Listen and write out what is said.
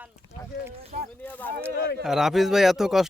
আর হাফিজ ভাই এত কষ্ট।